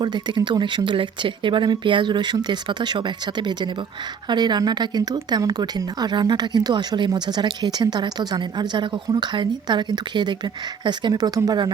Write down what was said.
দেখতে কিন্তু অনেক সুন্দর লাগছে। এবার আমি পেঁয়াজ, রসুন, তেজপাতা সব একসাথে ভেজে নেব। আর এই রান্নাটা কিন্তু তেমন কঠিন না, আর রান্নাটা কিন্তু আসলে মজা। যারা খেয়েছেন তারা তো জানেন, আর যারা কখনো খায়নি তারা কিন্তু খেয়ে দেখবেন। আজকে আমি প্রথমবার রান্না।